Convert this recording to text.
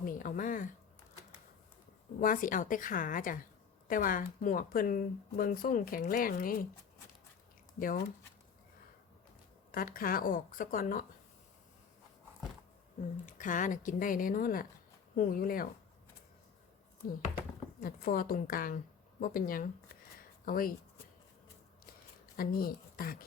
นี่เอามา ว่าสิเอาแต่ขาจ้ะ แต่ว่าหมวกเพิ่นเบิ่งทรงแข็งแรงไง เดี๋ยว ตัดขาออกซะก่อนเนาะ ขาน่ะกินได้แน่นอนล่ะ ฮู้อยู่แล้ว นี่ อัดฟอตรงกลาง บ่เป็นหยัง เอาไว้ อันนี้ตาก